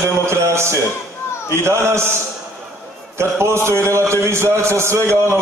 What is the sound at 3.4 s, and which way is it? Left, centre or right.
A man's voice, right.